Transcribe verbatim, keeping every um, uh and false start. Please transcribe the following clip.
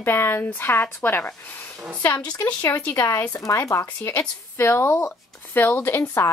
Bands, hats, whatever. So I'm just going to share with you guys my box here. It's fill filled inside.